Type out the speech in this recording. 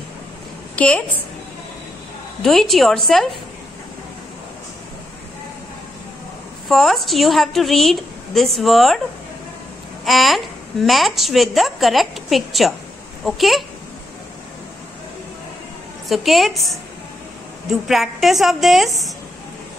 Kids, do it yourself. First, you have to read this word and match with the correct picture. Okay? So kids, do practice of this.